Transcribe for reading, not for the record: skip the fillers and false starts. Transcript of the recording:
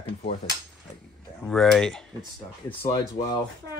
And forth, I tighten it down. Right. It's stuck. It slides well.